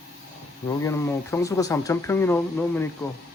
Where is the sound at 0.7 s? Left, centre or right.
Centre.